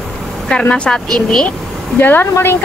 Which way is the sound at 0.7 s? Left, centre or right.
Left.